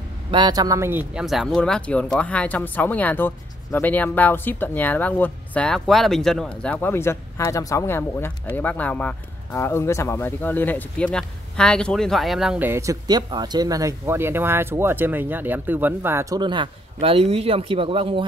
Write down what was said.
350.000, em giảm luôn bác, chỉ còn có 260.000 thôi. Và bên em bao ship tận nhà cho bác luôn. Giá quá là bình dân ạ, giá quá bình dân, 260.000 bộ nhá. Đấy, bác nào mà ưng cái sản phẩm này thì có liên hệ trực tiếp nhá. Hai cái số điện thoại em đang để trực tiếp ở trên màn hình, gọi điện theo hai số ở trên màn hình nhá để em tư vấn và chốt đơn hàng. Và lưu ý cho em khi mà các bác mua.